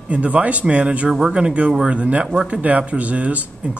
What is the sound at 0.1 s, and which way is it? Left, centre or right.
Speech, right.